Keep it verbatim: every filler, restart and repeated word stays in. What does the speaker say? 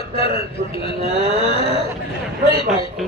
धरण फुटलं ना. माझी बायको.